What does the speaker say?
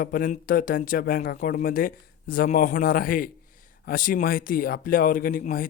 पर्यंत त्यांच्या बँक अकाउंटमध्ये जमा होणार आहे, अशी माहिती आपल्या ऑर्गॅनिक माहिती.